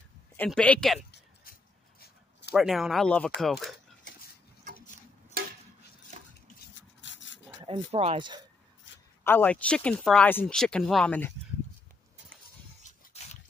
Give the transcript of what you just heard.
And bacon. Right now, and I love a Coke. And fries. I like chicken fries and chicken ramen.